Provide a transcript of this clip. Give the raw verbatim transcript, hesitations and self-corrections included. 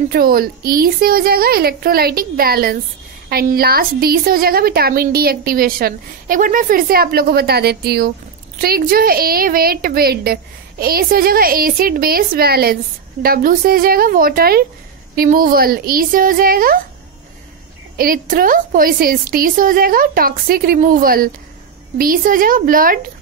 Control, ई से हो जाएगा electrolytic balance and last D से हो जाएगा vitamin D activation. एक बार मैं फिर से आप लोगों को बता देती हूँ। ट्रिक जो है ए वेट बेड, ए से हो जाएगा acid base balance, W से हो जाएगा वाटर रिमूवल, ई से हो जाएगा इरिथ्रोपोइसिस, टी से हो जाएगा toxic removal, B से हो जाएगा ब्लड।